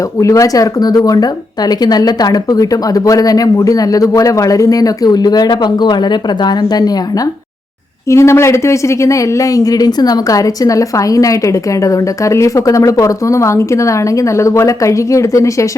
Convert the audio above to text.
ഉലുവ ചേർക്കുന്നത് കൊണ്ട് തലയ്ക്ക് നല്ല തണുപ്പ് കിട്ടും. അതുപോലെ തന്നെ മുടി നല്ലതുപോലെ വളരുന്നതിനൊക്കെ ഉലുവയുടെ പങ്ക് വളരെ പ്രധാനം തന്നെയാണ്. ഇനി നമ്മൾ എടുത്തു വെച്ചിരിക്കുന്ന എല്ലാ ഇൻഗ്രീഡിയൻസും നമുക്ക് അരച്ച് നല്ല ഫൈനായിട്ട് എടുക്കേണ്ടതുണ്ട്. കറി ലീഫൊക്കെ നമ്മൾ പുറത്തുനിന്ന് വാങ്ങിക്കുന്നതാണെങ്കിൽ നല്ലതുപോലെ കഴുകിയെടുത്തതിന് ശേഷം